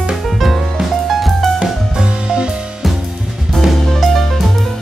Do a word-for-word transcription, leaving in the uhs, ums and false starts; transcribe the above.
(no speech)